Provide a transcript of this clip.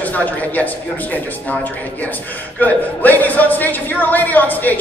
Just nod your head yes. If you understand, just nod your head yes. Good. Ladies on stage, if you're a lady on stage,